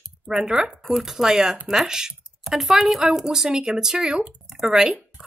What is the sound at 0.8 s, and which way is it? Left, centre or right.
A woman's voice, centre.